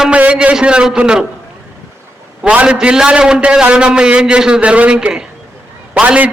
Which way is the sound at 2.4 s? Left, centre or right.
Right.